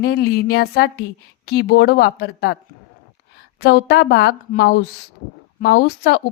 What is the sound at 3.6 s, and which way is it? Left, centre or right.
A woman's voice, left.